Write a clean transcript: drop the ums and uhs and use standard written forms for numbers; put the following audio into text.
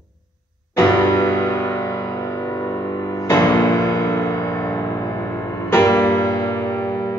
(no speech)